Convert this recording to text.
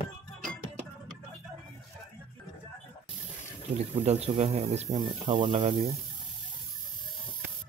तो लिक्विड डल चुका है, अब इसमें हमने हवा लगा दिया।